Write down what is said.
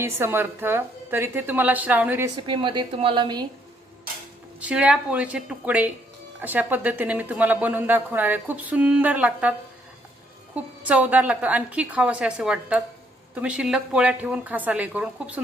समर्थ. तर इथे तुम्हाला श्रावणी रेसिपीमध्ये तुम्हाला मी शिळ्या पोळीचे तुकडे अशा पद्धतीने मी तुम्हाला बनवून दाखवणार आहे. खूप सुंदर लागतात, खूप चवदार लागतात, आणखी खावासे असे वाटतात. तुम्ही शिल्लक पोळ्या ठेवून खासाले करून खूप सुंदर.